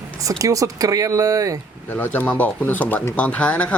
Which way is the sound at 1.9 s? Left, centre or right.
Left.